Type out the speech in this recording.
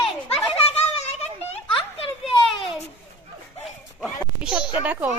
পাশে থাকা বেল আইকনটি অন করে দিন। ঈশাদকে দেখো।